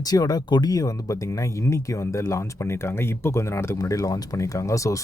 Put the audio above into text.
கட்சியோட கொடியை வந்து பார்த்திங்கன்னா இன்றைக்கி வந்து லான்ச் பண்ணியிருக்காங்க. இப்போ கொஞ்ச நேரத்துக்கு முன்னாடி லான்ச் பண்ணியிருக்காங்க. ஸோ